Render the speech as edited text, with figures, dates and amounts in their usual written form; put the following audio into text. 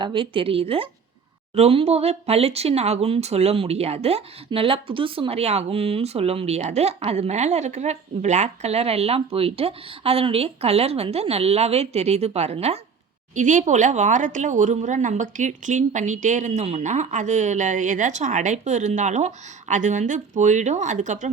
நல்லாவே தெரியுது. ரொம்பவே பளிச்சுன்னு ஆகும்னு சொல்ல முடியாது. நல்லா புதுசு மாதிரி ஆகும்னு சொல்ல முடியாது. அது மேலே இருக்கிற பிளாக் கலர் எல்லாம் போயிட்டு அதனுடைய கலர் வந்து நல்லாவே தெரியுது பாருங்கள். இதே போல் வாரத்தில் ஒரு முறை நம்ம க்ளீன் பண்ணிகிட்டே இருந்தோம்னா அதில் ஏதாச்சும் அடைப்பு இருந்தாலும் அது வந்து போயிடும். அதுக்கப்புறம்.